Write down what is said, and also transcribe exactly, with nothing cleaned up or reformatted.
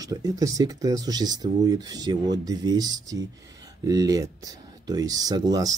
Что эта секта существует всего двести лет. То есть, согласно